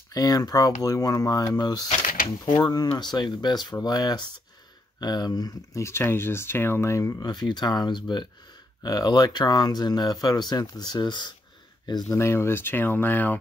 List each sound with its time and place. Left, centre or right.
0.1 s speech: left
5.8 s speech: left
7.2 s speech: left
8.8 s speech: left
11.8 s speech: left
12.2 s speech: left